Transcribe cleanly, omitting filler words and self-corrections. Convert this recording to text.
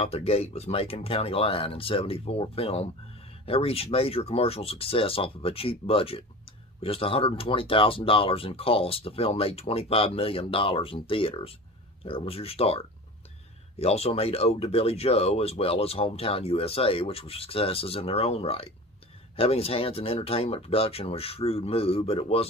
Out the gate with Macon County Line in '74 film that reached major commercial success off of a cheap budget. With just $120,000 in cost, the film made $25 million in theaters. There was your start. He also made Ode to Billie Joe as well as Hometown USA, which were successes in their own right. Having his hands in entertainment production was a shrewd move, but it wasn't.